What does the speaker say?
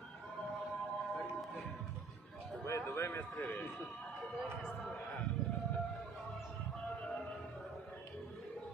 Dubai ಮೇಸ್ತ್ರಿ ರೀ.